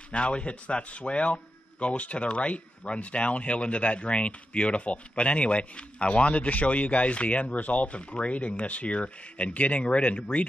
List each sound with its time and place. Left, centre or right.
0.1 s speech: left